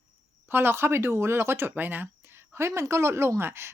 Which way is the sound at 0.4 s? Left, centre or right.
Right.